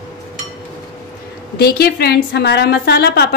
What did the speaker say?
देखिए फ्रेंड्स, हमारा मसाला पापड़।